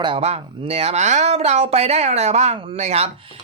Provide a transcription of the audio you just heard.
อะไรมาบ้างนะครับเราไปได้อะไรมาบ้างนะครับ